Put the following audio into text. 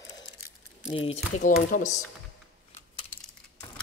The Take Along Thomas.